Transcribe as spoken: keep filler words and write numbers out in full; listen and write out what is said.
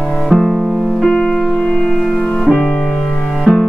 (no speech)